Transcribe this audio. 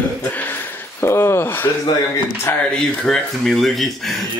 Oh. This is like I'm getting tired of you correcting me, Lukey.